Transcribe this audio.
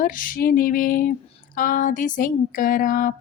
వర్షినివే ఆదిశంకరా.